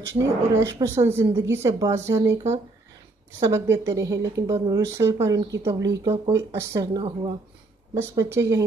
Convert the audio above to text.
बचने और ऐश पसंद ज़िंदगी से बाज जाने का सबक देते रहे, लेकिन बनु इसराइल पर इनकी तबलीग का कोई असर ना हुआ। बस बच्चे, यहीं।